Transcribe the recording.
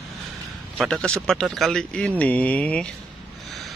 Pada kesempatan kali ini,